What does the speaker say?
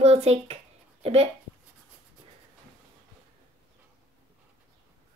Will take a bit.